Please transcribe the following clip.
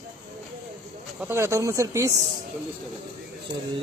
কত করে তরমুজের পিস? 40 টাকা।